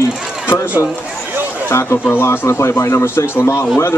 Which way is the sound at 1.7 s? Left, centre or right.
Left.